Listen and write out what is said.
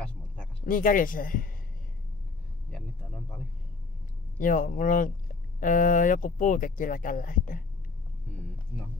Muuten takas. Niin kärisee. Jännittää noin paljon. Joo, mulla on joku puutetila tällä hetkellä. No.